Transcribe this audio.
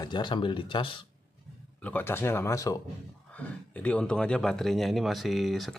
Belajar sambil dicas, lo kok casnya nggak masuk. Jadi untung aja baterainya ini masih sekitar.